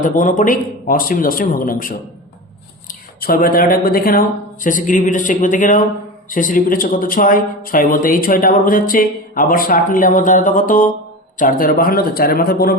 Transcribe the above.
পৌনঃপুনিক অসীম দশমিক ভগ্নাংশ। 6/13টা একবার দেখে নাও, শেষে কি রিপিট হচ্ছে একবার দেখে নাও। শেষে রিপিট হচ্ছে কত? 6। 6 বলতে এই 6টা আবার বোঝাচ্ছে। আবার 60 নিলে আমার দাঁড়াতো কত? 4 13 52, তো 4-এর মাথায়।